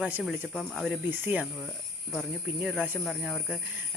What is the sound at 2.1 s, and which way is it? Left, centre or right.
Speech, centre.